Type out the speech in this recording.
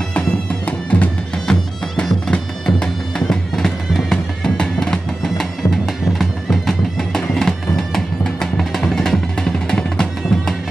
(no speech)